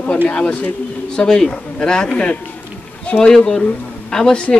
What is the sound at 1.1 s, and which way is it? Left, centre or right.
Speech, centre.